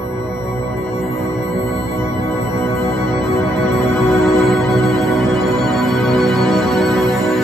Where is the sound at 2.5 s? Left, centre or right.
Centre.